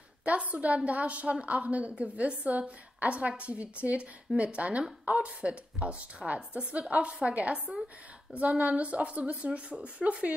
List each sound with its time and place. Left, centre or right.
0.2 s a woman's voice: right